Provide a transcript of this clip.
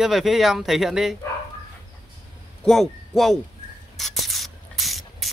Về phía em thể hiện đi. Wow, wow.